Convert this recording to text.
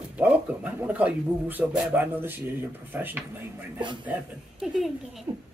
Welcome. I want to call you Boo Boo so bad, but I know this is your professional name right now, Devin.